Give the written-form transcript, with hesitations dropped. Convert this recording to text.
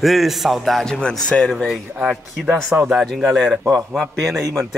Ê, saudade, mano, sério, velho. Aqui dá saudade, hein, galera. Ó, uma pena aí, mano, ter